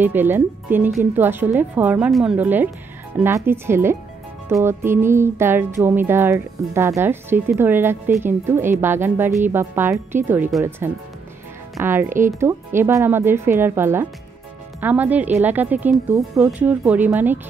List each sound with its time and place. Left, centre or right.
0.0 s music: centre